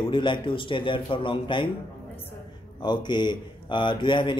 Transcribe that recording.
Would you like to stay there for a long time? Yes, sir. Okay. Do you have any